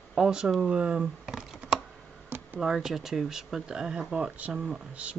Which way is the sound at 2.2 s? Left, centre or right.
Right.